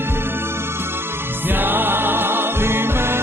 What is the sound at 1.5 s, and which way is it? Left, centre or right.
Music, right.